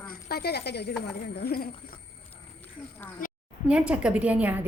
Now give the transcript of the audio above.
പച്ച ചക്ക ചോദിച്ചിട്ട് മധുരമുണ്ടോ? ഞാൻ ചക്ക ബിരിയാണി.